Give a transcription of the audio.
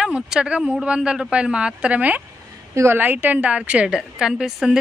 ముచ్చటగా 300 రూపాయలు మాత్రమే. ఇగో light and dark shade కనిపిస్తుంది.